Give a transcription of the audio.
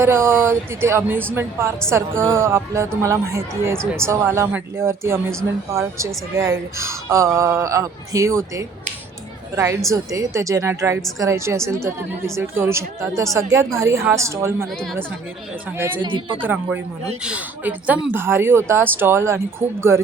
तर तिथे अम्युजमेंट पार्कसारखं आपलं तुम्हाला माहिती आहे, उत्सव आला म्हटल्यावरती अम्युजमेंट पार्कचे सगळे हे होते, राईड्स होते. तर ज्यांना राईड्स करायचे असेल तर तुम्ही व्हिजिट करू शकता. तर सगळ्यात भारी हा स्टॉल मला तुम्हाला सांगायचं आहे, दीपक रांगोळी म्हणून. एकदम भारी होता स्टॉल आणि खूप गर्दी.